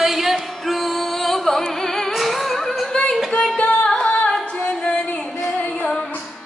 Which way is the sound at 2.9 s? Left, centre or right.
Left.